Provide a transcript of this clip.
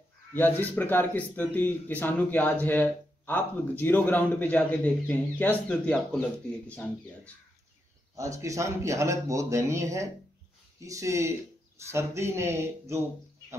या जिस प्रकार की स्थिति किसानों की आज है, आप जीरो ग्राउंड पे जाके देखते हैं, क्या स्थिति आपको लगती है किसान की आज? आज किसान की हालत बहुत दयनीय है। इस सर्दी ने जो